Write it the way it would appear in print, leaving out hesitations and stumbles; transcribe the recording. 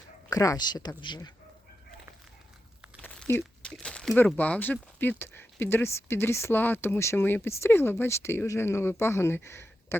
Краще так вже. І верба вже підрісла, тому що ми її підстригли, бачите, і вже нові пагони. Так.